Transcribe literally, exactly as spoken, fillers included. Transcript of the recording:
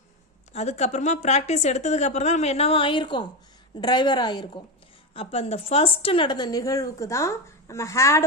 அதுக்கப்புறமா ப்ராக்டிஸ் எடுத்ததுக்கப்புறம் தான் நம்ம என்னவா ஆயிருக்கோம்? டிரைவர் ஆகிருக்கோம். அப்போ இந்த ஃபஸ்ட்டு நடந்த நிகழ்வுக்கு தான் நம்ம ஹேட்.